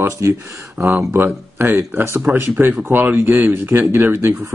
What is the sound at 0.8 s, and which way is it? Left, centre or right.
Speech, right.